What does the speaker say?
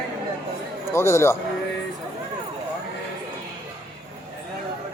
Okay Thalaivaa.